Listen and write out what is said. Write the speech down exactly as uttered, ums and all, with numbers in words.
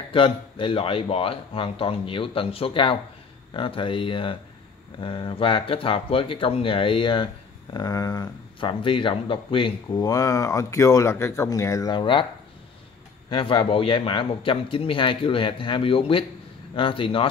Kênh để loại bỏ hoàn toàn nhiễu tần số cao. Thì và kết hợp với cái công nghệ phạm vi rộng độc quyền của Onkyo là cái công nghệ là rát và bộ giải mã một trăm chín mươi hai ki lô héc hai mươi bốn bit thì nó.